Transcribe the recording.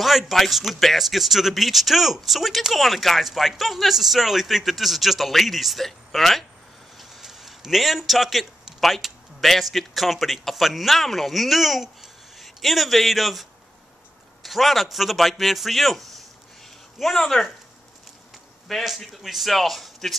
Ride bikes with baskets to the beach too. So we can go on a guy's bike. Don't necessarily think that this is just a ladies thing, all right? Nantucket Bike Basket Company, a phenomenal, new, innovative product for the bike man for you. One other basket that we sell that's